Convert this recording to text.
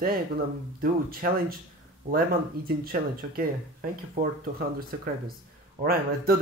Today I'm gonna do challenge, lemon eating challenge. Okay, thank you for 200 subscribers. Alright, let's do